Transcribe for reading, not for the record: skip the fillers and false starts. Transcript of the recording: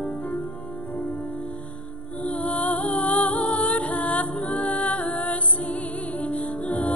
Lord, have mercy.